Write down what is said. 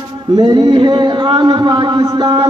मेरी है आन पाकिस्तान।